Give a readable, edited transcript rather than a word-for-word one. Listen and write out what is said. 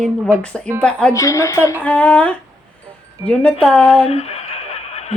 Wag sa iba, ah, Jonathan ah. Jonathan.